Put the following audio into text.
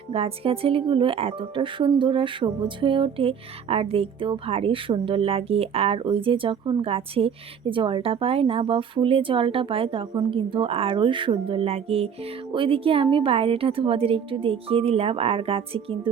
গাছগাছালিগুলো এতটা সুন্দর আর সবুজ হয়ে ওঠে, আর দেখতেও ভারী সুন্দর লাগে। আর ওই যে যখন গাছে জলটা পায় না বা ফুলে জলটা পায় তখন কিন্তু আরোই সুন্দর লাগে। ওইদিকে আমি বাইরেটা তোমাদের একটু দেখিয়ে দিলাম। আর গাছে কিন্তু